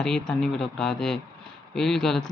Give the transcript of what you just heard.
நிறைய தண்ணி விடக்கூடாது. வெயில் காலத்தில்.